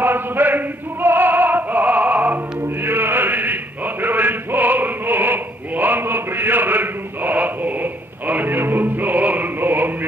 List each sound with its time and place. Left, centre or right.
0.0 s music: right
2.8 s chant: right